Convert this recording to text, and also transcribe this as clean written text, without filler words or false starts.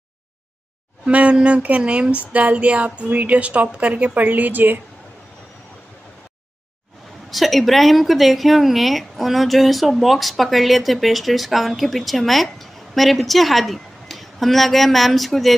मैं उन के नेम्स डाल दिया, आप वीडियो स्टॉप करके पढ़ लीजिए। सो इब्राहिम को देखे होंगे, उन्होंने जो है सो बॉक्स पकड़ लिए थे पेस्ट्रीज का, उनके पीछे मैं, मेरे पीछे हादी। हम लोग गए मैम्स को दे।